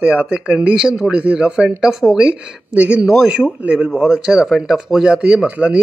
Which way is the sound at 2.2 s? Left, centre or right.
Right.